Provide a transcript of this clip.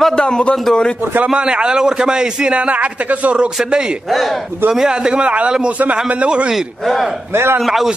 Nabaddaa mudan doonid. War kalamaanay Cadale warkama haysiin, anaa cagta ka soo roogsadhaye. Guddoomiyaha degmada Cadale Muuse Maxamedna wuxuu yidhi meelaan macawis.